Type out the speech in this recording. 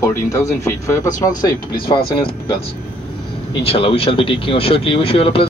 14,000 feet. For your personal safety, please fasten your seatbelts. Inshallah, we shall be taking off shortly. Wish you all a pleasant.